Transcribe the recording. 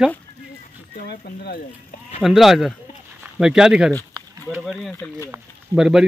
इसका भाई 15,000। 15,000। भाई क्या दिखा रहे हो? बर्बरी नस्ल की भाई। बर्बरी।